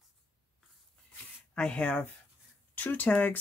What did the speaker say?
I have two tags.